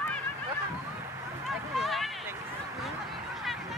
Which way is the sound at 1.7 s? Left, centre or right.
Centre.